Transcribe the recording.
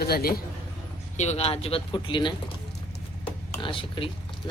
झाली. ही बघा, अजिबात फुटली नाही अशी खडी.